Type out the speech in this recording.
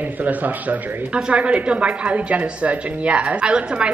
Enfleurage surgery. After I got it done by Kylie Jenner's surgeon, yes. I looked at my